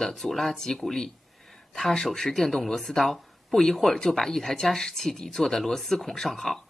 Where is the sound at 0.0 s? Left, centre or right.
Centre.